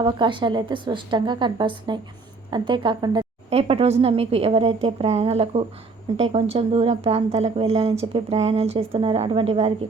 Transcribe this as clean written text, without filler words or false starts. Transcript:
అవకాశాలు అయితే స్పష్టంగా కనపడుతున్నాయి. అంతేకాకుండా రేపటి రోజున మీకు ఎవరైతే ప్రయాణాలకు అంటే కొంచెం దూరం ప్రాంతాలకు వెళ్ళాలని చెప్పి ప్రయాణాలు చేస్తున్నారో అటువంటి వారికి.